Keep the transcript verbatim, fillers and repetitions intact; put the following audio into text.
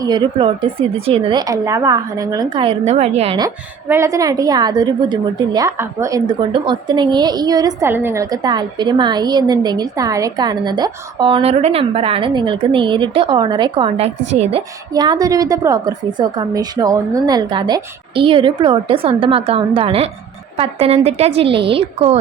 ഈ ഒരു പ്ലോട്ട് സ്ഥിതി ചെയ്യുന്നത്. എല്ലാ വാഹനങ്ങളും കയറുന്ന വഴിയാണ്. വെള്ളത്തിനായിട്ട് യാതൊരു ബുദ്ധിമുട്ടില്ല. അപ്പോൾ എന്തുകൊണ്ടും ഒത്തിണങ്ങിയ ഈ ഒരു സ്ഥലം നിങ്ങൾക്ക് താല്പര്യമായി എന്നുണ്ടെങ്കിൽ താഴെ കാണുന്നത് ഓണറുടെ നമ്പറാണ്. നിങ്ങൾക്ക് നേരിട്ട് ഓണറെ കോൺടാക്റ്റ് ചെയ്ത് യാതൊരുവിധ ബ്രോക്കർ ഫീസോ കമ്മീഷനോ ഒന്നും നൽകാതെ ഈ ഒരു പ്ലോട്ട് സ്വന്തമാക്കാവുന്നതാണ്. പത്തനംതിട്ട ജില്ലയിൽ.